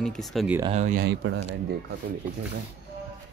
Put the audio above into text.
नहीं किसका गिरा है और यहीं पड़ा है, देखा तो ले जाएगा।